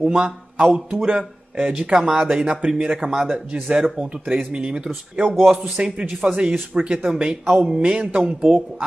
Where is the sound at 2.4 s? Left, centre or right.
Right.